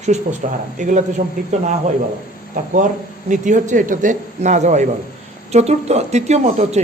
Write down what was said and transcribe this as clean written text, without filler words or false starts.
সুস্পষ্ট হারাম, এগুলাতে সম্পৃক্ত না হওয়াই ভালো। তাকওয়ার নীতি হচ্ছে এটাতে না যাওয়াই ভালো। তৃতীয় মত হচ্ছে।